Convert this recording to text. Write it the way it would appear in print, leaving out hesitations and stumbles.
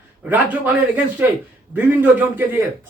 রাজ্যপালের এগেনস্টে বিভিন্ন জনকে দিয়ে।